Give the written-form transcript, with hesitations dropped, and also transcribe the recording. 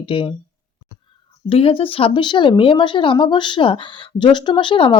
2026 সালে মে মাসের অমাবস্যা জ্যৈষ্ঠ মাসের।